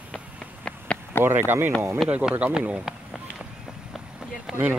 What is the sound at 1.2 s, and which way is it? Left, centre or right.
Speech, right.